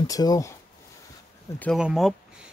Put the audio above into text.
Until I'm up.